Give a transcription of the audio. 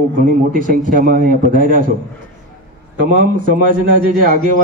ઘણી મોટી સંખ્યામાં અહીંયા પધાર્યા છો. તમામ સમાજના જે જે આગેવાન.